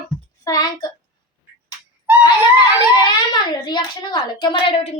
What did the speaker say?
Frank. ఆయన daddy ఏమనలే, reaction కాలేదు. Camera పెట్టింది.